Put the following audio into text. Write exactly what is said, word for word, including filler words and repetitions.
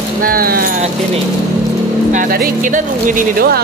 Nah, sini. Nah, tadi kita nungguin ini doang.